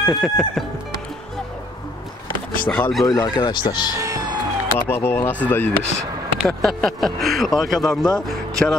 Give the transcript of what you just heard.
İşte hal böyle arkadaşlar. Bak bak baba nasıl da gidiyor. Arkadan da.